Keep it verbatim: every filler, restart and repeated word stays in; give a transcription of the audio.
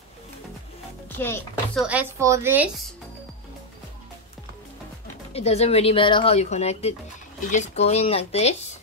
Okay, so as for this, it doesn't really matter how you connect it. You just go in like this.